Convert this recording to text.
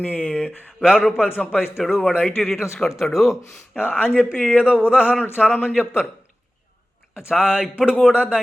వేల రూపాయలు సంపాదిస్తాడు, వాడు IT returns కడతాడు అని చెప్పి ఏదో ఉదాహరణలు చాలామంది చెప్తారు. ఇప్పుడు కూడా.